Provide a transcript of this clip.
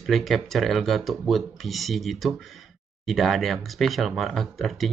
Display capture Elgato buat PC gitu tidak ada yang spesial. Artinya